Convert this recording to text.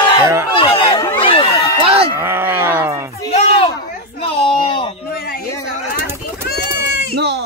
No. No era esa. No.